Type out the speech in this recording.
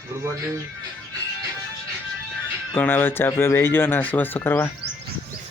Good morning. પણ હવે ચા પીવા બેસી ગયો, નાસ્તો વાસ્તો કરવા.